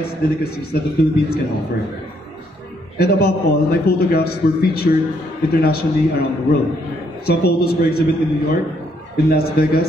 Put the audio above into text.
Delicacies that the Philippines can offer. And above all, my photographs were featured internationally around the world. Some photos were exhibited in New York, in Las Vegas,